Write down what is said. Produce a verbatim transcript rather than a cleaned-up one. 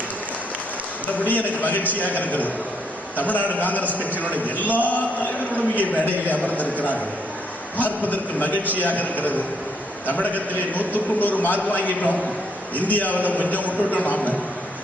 மற்றபடி எனக்கு மகிழ்ச்சியாக இருக்கிறது. தமிழ்நாடு காங்கிரஸ் கட்சியினுடைய எல்லா தலைவர்களும் இங்கே மேடையிலே அமர்ந்திருக்கிறார்கள். பார்ப்பதற்கு மகிழ்ச்சியாக இருக்கிறது. தமிழகத்திலே நூற்றுக்கு நூறு மார்க் வாங்கிட்டோம். இந்தியாவில் கொஞ்சம் விட்டுட்டோம் நாம.